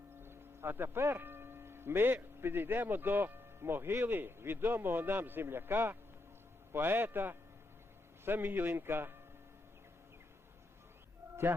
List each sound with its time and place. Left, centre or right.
0.2 s a man's voice: right